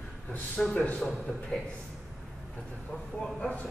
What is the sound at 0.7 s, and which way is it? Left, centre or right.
Speech, left.